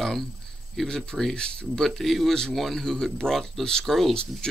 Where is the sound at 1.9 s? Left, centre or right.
Centre.